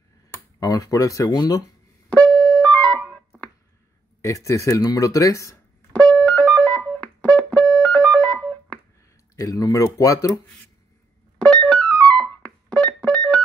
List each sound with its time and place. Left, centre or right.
0.6 s speech: left
2.0 s music: centre
4.2 s speech: left
5.9 s music: centre
9.4 s speech: left
11.3 s music: centre